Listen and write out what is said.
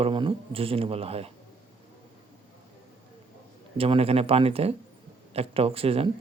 পরমাণু যোজনী বলা হয়। যেমন এখানে পানিতে একটা অক্সিজেন।